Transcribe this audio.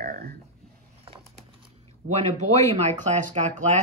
When a boy in my class got